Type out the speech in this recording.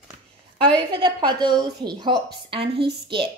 Over the puddles he hops and he skips.